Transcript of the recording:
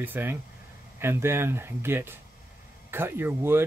Everything, and then cut your wood.